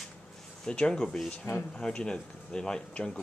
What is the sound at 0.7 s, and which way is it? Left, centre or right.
Speech, centre.